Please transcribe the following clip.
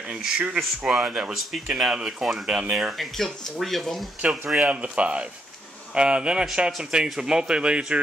And shoot a squad that was peeking out of the corner down there. And killed 3 of them. Killed 3 out of the 5. Then I shot some things with Multilaser.